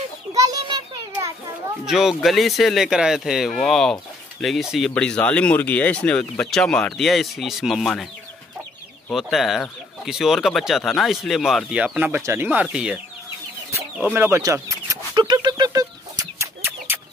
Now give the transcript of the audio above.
गली में फिर रहा था वो। जो गली से लेकर आए थे। वाह, लेकिन ये बड़ी जालिम मुर्गी है, इसने एक बच्चा मार दिया इस मम्मा ने। होता है, किसी और का बच्चा था ना इसलिए मार दिया, अपना बच्चा नहीं मारती है। ओ मेरा बच्चा, टुक टुक टुक टुक टुक।